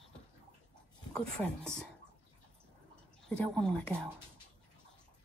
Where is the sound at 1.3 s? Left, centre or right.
Centre.